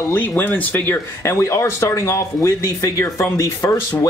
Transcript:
Elite Women's figure, and we are starting off with the figure from the first